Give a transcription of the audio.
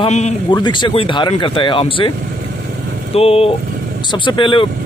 हम गुरु दीक्षा कोई धारण करता है हमसे, तो सबसे पहले।